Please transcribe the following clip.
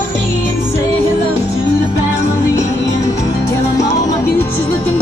Me and say hello to the family and tell them all my future's looking.